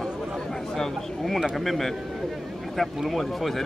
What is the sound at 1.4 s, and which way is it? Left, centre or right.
Speech, centre.